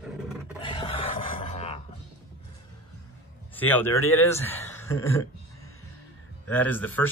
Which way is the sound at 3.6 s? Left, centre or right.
Centre.